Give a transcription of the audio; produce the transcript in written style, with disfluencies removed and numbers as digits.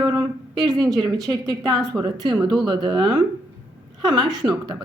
Bir zincirimi çektikten sonra tığımı doladım. Hemen şu nokta.